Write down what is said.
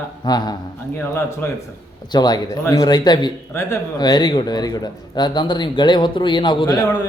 ಹಾಂ ಹಾಂ ಹಾಂ ಹಂಗೆ ಎಲ್ಲ ಚಲೋ ಆಗೈತೆ ಸರ್. ಚಲೋ ಆಗಿದೆ. ನೀವು ರೈತ B? ರೈತ. Very good, very good. ಅದಂದ್ರೆ ನೀವು ಗಳೆ ಹೊತ್ತರು ಏನಾಗೋದಿಲ್ಲ. ಗಳೆ ಹೊಡೆದ್ರೆ.